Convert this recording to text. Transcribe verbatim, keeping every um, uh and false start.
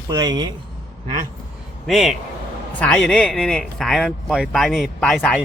เปลือยอย่างนี้ นะ นี่ สายอยู่นี่นี่นี่สายมันปล่อยปลายนี่ปลายสาย